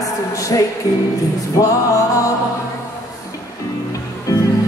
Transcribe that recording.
Still shaking these walls.